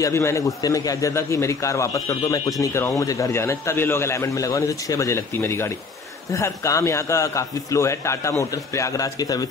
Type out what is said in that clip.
अभी मैंने गुस्से में कह दिया था कि मेरी कार वापस कर दो, मैं कुछ नहीं करवाऊंगा, मुझे घर जाना है। तब ये लोग अलाइनमेंट में लगाओ, नहीं तो 6 बजे लगती मेरी गाड़ी। तो यार काम यहाँ का काफ़ी स्लो है। टाटा मोटर्स प्रयागराज के सर्विस।